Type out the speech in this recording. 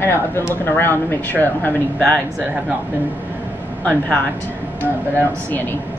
I know, I've been looking around to make sure I don't have any bags that have not been unpacked, but I don't see any.